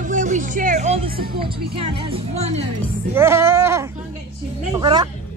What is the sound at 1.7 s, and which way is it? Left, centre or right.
Speech, centre.